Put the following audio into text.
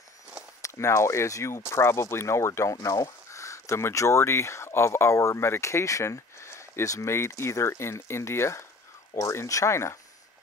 Now, as you probably know or don't know, the majority of our medication is made either in India or in China.